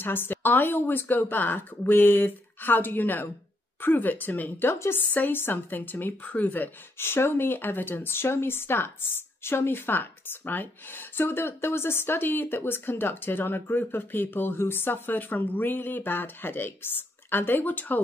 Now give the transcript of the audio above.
Fantastic. I always go back with, how do you know? Prove it to me. Don't just say something to me, prove it. Show me evidence, show me stats, show me facts, right? So there was a study that was conducted on a group of people who suffered from really bad headaches, and they were told